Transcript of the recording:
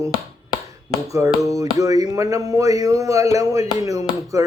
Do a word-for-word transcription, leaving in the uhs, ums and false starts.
મુખડું જોઈ મન મોહ્યું વાલમજીનું મુખડું.